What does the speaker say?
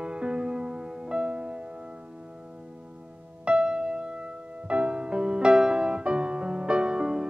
(no speech)